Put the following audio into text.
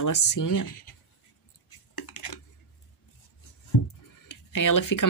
Assim, ó. Aí ela fica